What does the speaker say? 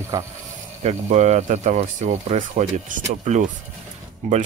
Как бы от этого всего происходит, что плюс.